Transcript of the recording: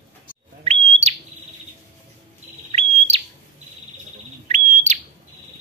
(no speech)